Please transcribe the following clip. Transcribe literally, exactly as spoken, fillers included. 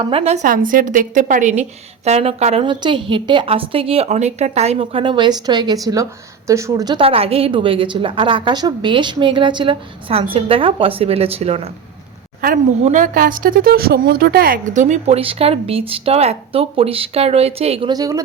আমরা না সানসেট দেখতে পারিনি, তার কারণ হচ্ছে হেঁটে আসতে গিয়ে অনেকটা টাইম ওখানে ওয়েস্ট হয়ে গেছিলো। তো সূর্য তার আগেই ডুবে গেছিলো আর আকাশও বেশ মেঘলা ছিল, সানসেট দেখা পসিবলও ছিল না। আর মোহনার কাছটাতে তো সমুদ্রটা একদমই পরিষ্কার, বিচটাও এত পরিষ্কার রয়েছে। এগুলো যেগুলো।